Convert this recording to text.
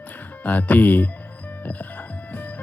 ที่